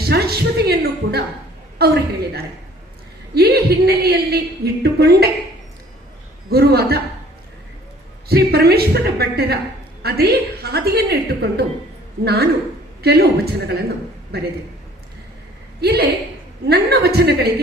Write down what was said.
ಶಾಶ್ವತೆಯನ್ನು ಕೂಡ ಅವರು ಹೇಳಿದ್ದಾರೆ. ಈ ಹಿನ್ನೆಲೆಯಲ್ಲಿ ಇಟ್ಟುಕೊಂಡೇ ಗುರುವಾದ ಶ್ರೀ ಪರಮೇಶ್ವರ ಭಟ್ಟರ ಅದೇ ಹಾದಿಯನ್ನು ಇಟ್ಟುಕೊಂಡು ನಾನು ಕೆಲವು ವಚನಗಳನ್ನು ಬರೆದೆ. ಇಲ್ಲಿ ನನ್ನ ವಚನಗಳಿಗೆ.